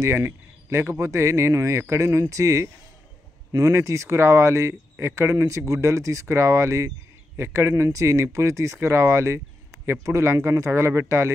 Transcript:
అని. లేకపోతే నేను ఎక్కడి నుంచి నూనె తీసుకురావాలి, ఎక్కడి నుంచి గుడ్డలు తీసుకురావాలి, ఎక్కడి నుంచి నిప్పులు తీసుకురావాలి, ఎప్పుడు లంకను తగలబెట్టాలి?